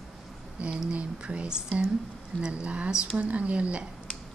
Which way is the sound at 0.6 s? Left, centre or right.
Right.